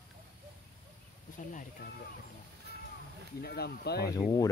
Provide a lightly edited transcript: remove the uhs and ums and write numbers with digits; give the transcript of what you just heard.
Salah di kabuak tadi. Indak sampai. Ah, sudah.